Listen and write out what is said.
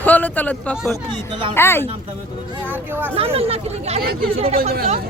হলুদ হলুদ পাপড়। এই।